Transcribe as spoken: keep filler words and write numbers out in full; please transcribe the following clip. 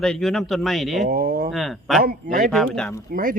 ได้อยู่น้ำต้นไม้เด้ อ๋อ อ่าไป อ๋อหมายถึง เดี๋ยวจะพาไปตาม หมาย